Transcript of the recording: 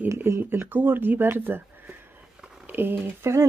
الكور دي بارزة. فعلا.